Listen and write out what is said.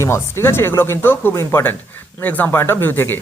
ঠিক আছে, এগুলো কিন্তু খুব important exam point of view থেকে।